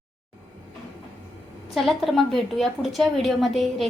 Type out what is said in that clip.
चला तर मग भेटूया पुढच्या व्हिडिओमध्ये.